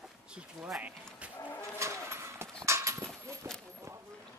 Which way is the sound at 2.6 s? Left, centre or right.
Right.